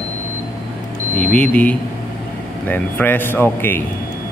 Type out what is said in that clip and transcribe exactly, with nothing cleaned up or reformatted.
D V D, then press OK.